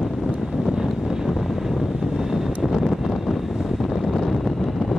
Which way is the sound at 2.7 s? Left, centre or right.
Centre.